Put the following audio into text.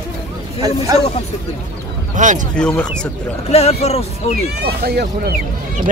في يوم 5 دراهم. ها انت. في يومي 5 دراهم. كلاها الفروج الفحولي. واخا ياكل.